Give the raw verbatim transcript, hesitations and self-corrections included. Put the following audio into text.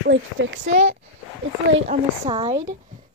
like fix it. It's like on the side.